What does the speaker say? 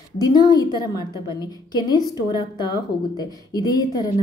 ದಿನ ಈ ಥರ ಮಾಡ್ತಾ ಬನ್ನಿ, ಕೆನೆ ಸ್ಟೋರ್ ಆಗ್ತಾ ಹೋಗುತ್ತೆ. ಇದೇ ಥರ.